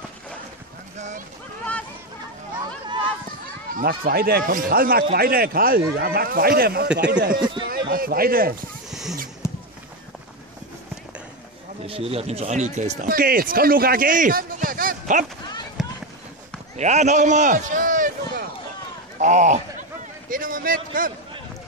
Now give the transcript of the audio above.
Macht weiter, komm, Karl, macht weiter, Karl. Ja, macht weiter, macht weiter. Macht weiter. Der Schiri hat nämlich auch nicht gestern. Auf geht's, komm, Luca, geh! Hopp! Ja, noch einmal! Oh. Geh nochmal mit, komm!